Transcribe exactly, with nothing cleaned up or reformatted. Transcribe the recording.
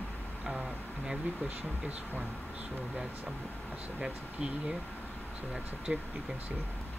uh, in every question is one. So that's a, so that's a key here. So that's a tip you can say.